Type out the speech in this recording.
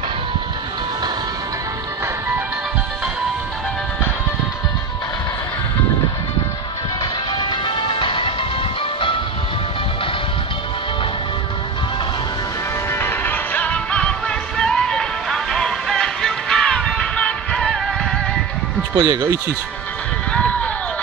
Idź po niego, idź, idź.